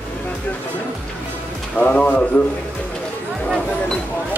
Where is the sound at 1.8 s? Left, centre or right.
Left.